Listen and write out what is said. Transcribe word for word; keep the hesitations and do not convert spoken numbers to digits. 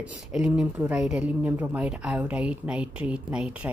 Aluminium chloride, aluminium bromide, iodide, nitrate, nitrite.